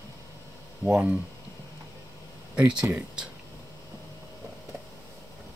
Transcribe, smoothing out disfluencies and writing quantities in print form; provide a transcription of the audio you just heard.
188.